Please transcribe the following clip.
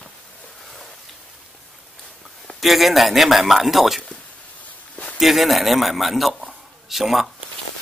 爹给奶奶买馒头去，爹给奶奶买馒头，行吗？